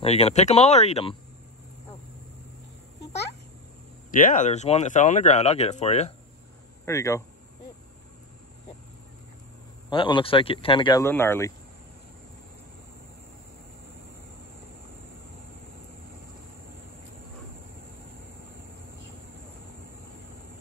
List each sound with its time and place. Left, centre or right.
0.0 s speech: centre
4.1 s speech: left
6.9 s speech: centre
9.8 s speech: centre